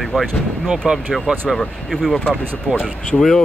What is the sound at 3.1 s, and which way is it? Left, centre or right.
Speech, left.